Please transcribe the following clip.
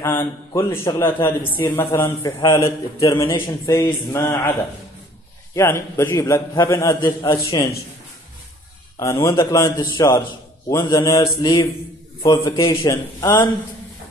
كل الشغلات هذه بتصير مثلا في حالة ال termination phase ما عدا، يعني بجيب لك happen at change and when the client discharge، when the nurse leave for vacation and.